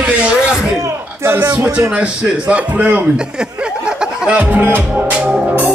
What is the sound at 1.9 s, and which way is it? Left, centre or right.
A man's voice, centre.